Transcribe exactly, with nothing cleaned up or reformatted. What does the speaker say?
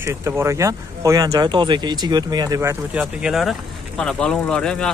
Shu yerda bor ekan. Qolgan joyi toza ekan, ichiga o'tmagan deb aytib o'tyapti egalari. Mana balonlari ham.